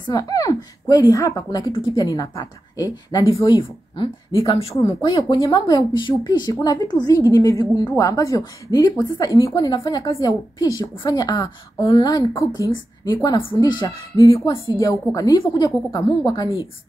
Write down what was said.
Kweli hapa kuna kitu kipya ninapata, na ndivyo hivyo. Nikamshukuru Mungu. Kwa hiyo kwenye mambo ya upishi upishi kuna vitu vingi nimevigundua ambavyo nilipo sasa nilikuwa ninafanya kazi ya upishi, kufanya online cookings, nilikuwa nafundisha, nilikuwa sijaokoka. Nilivyokuja kuokoka, Mungu akani